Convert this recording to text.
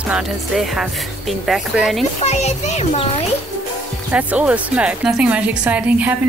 Mountains, they have been backburning. Fire there, Mommy. That's all the smoke. Nothing much exciting happened.